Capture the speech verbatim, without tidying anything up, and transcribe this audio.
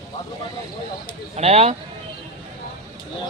ಅಣ್ಣಯ್ಯ.